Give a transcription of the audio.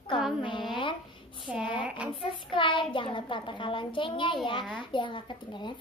Comment, share, and subscribe. Jangan lupa tekan loncengnya ya, biar nggak ketinggalan.